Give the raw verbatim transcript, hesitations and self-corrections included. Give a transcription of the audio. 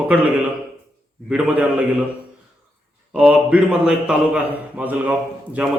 पकडलं गेलं, बीडमध्ये आणलं गेलं. अ, बीडमधला एक तालुका आहे माजलगाव, ज्यामध्ये.